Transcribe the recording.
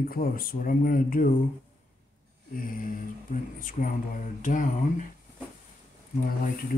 Close. So what I'm going to do is bring this ground wire down. What I like to do